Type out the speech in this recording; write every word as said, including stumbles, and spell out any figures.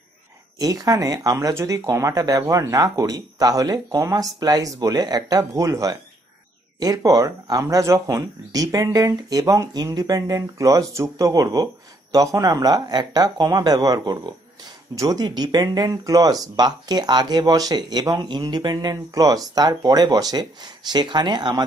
এইখানে আমরা যদি কমাটা ব্যবহার না করি, তাহলে কমা স্প্লাইস বলে একটা ভুল হয়। এরপর আমরা যখন ডিপেন্ডেন্ট এবং ইন্ডিপেন্ডেন্ট ক্লজ যুক্ত করব, তখন আমরা একটা কমা ব্যবহার করব। যদি ডিপেন্ডেন্ট ক্লজ বাক্যে আগে বসে এবং ইন্ডিপেন্ডেন্ট ক্লজ তার পরে বসে, সেখানে আমাদের।